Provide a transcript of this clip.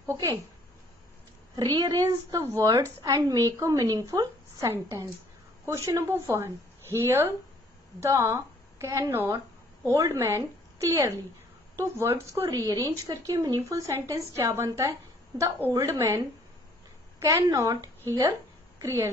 Okay, rearrange the words and make a meaningful sentence. Question number 1, here the can not old man clearly. तो words को rearrange करके meaningful sentence क्या बनता है? The old man can not hear clearly.